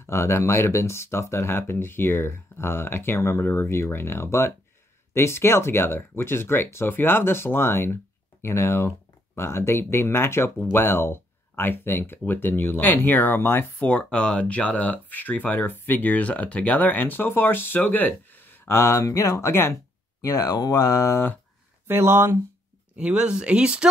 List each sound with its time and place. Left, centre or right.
0.0 s speech: left
21.8 s speech: right
22.9 s speech: centre